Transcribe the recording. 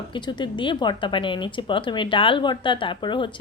কিছুতে দিয়ে ভর্তা বানিয়ে নিচ্ছি। প্রথমে ডাল ভর্তা, তারপরে হচ্ছে।